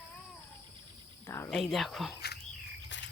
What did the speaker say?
এই দেখো।